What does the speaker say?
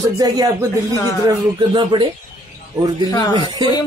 सकता है कि आपको दिल्ली की तरफ रुख करना पड़े और दिल्ली में।